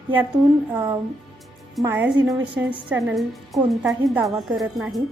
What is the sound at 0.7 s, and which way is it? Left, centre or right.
A woman's voice, centre.